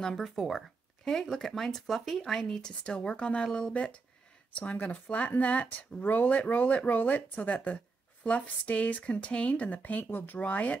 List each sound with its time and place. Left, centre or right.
0.0 s speech: centre